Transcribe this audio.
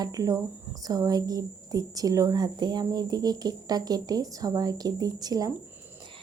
কাটলো, সবাই গিফট দিচ্ছিলো ওর হাতে। আমি এদিকে কেকটা কেটে সবাইকে দিচ্ছিলাম।